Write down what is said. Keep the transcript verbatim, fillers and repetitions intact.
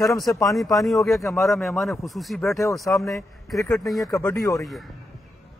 शर्म से पानी पानी हो गया कि हमारा मेहमान खुसूसी बैठे और सामने क्रिकेट नहीं है, कबड्डी हो रही है।